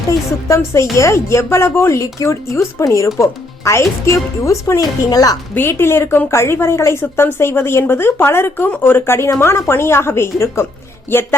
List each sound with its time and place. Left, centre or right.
0.4 s a woman's voice: left
4.8 s speech: left
5.5 s a woman's voice: left